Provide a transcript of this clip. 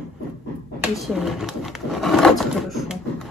Весенний. Кстати, хорошо.